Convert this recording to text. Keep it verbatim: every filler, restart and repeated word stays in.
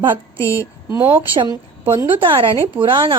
భక్తి, మోక్షం పొందుతారని పురాణాలు.